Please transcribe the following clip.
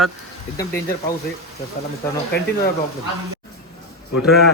एकदम डेंजर पाऊस आहे. तर चला मित्रांनो, कंटिन्यू ब्लॉग. उठरा.